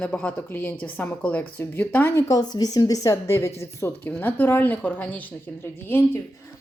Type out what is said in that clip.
Багато клієнтів саме колекцію Botanicals, 89% натуральних органічних інгредієнтів.